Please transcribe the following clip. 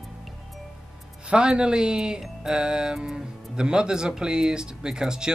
Finally, the mothers are pleased because